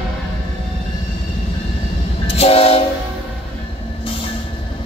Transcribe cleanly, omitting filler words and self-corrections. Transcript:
(no speech)